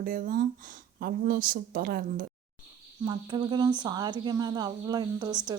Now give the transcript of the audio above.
தான் அவ்வளோ சூப்பராக இருந்து. மக்களுக்கெல்லாம் சாரிக்கு மேலே அவ்வளோ இன்ட்ரெஸ்ட்.